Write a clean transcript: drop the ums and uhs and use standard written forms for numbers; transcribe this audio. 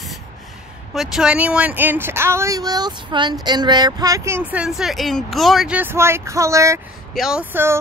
With 21-inch alloy wheels, front and rear parking sensor in gorgeous white color. You also